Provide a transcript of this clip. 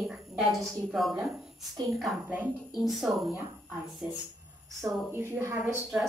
Digestive problem, skin complaint, insomnia, ulcers. So if you have a stress,